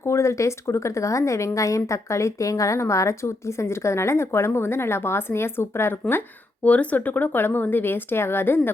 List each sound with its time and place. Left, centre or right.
0.0 s speech: left
6.7 s speech: left